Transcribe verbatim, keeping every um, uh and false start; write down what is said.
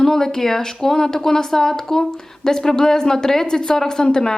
Гнули кишку на таку насадку, десь приблизно тридцять-сорок сантиметрів.